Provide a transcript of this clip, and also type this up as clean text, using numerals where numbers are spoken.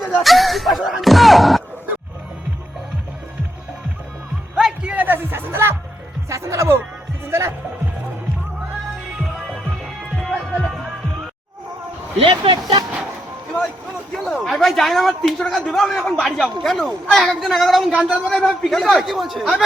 এই কি হয়ে গেছে? শাসন চালা, শাসন চালাবো, শাসন চালা। আরে ভাই, যাই না, আমার 300 টাকা দেবো, আমি এখন বাড়ি যাবো। কেন? এক একজন এক এক রকম গান চালাতে পারে, এভাবে পিকনিক হয়? কি বলছে? আরে।